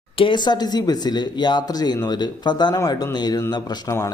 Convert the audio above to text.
KSRTC ബസ്സിൽ യാത്ര ചെയ്യുന്നവർ പ്രധാനമായിട്ടും നേരിടുന്ന പ്രശ്നമാണ്.